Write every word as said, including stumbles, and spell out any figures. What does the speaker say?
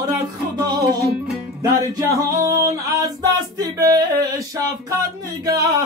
Худо дар ҷаҳон аз дасти бешафқат нигаҳ.